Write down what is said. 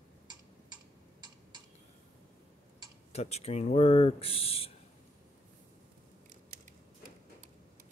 Touchscreen works.